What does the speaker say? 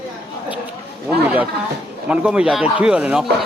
โอ้ไม่อยากมันก็ไม่อยากจะเชื่อเลยเนาะ